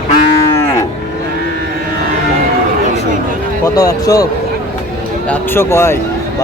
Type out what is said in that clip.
কত? 100? 100 কয়।